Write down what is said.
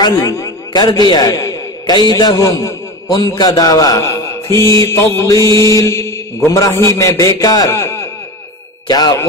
कर दिया, कैदहुम उनका दावा, फी तज़लील गुमराही में बेकार। क्या?